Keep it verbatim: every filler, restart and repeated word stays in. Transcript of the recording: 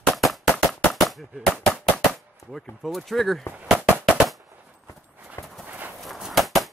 Boy can pull a trigger.